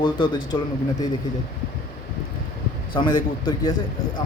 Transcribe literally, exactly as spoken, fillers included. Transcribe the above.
বলতে হতো যে চলো নবীনাতেই দেখে যাই। সামনে দেখো উত্তর কী আছে।